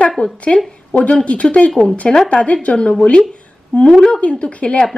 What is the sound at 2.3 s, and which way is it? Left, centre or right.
Speech, left.